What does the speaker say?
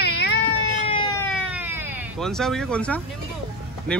कौन सा भैया, कौन सा? नींबू।